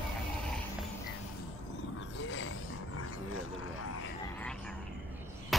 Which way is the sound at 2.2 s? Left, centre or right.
Left.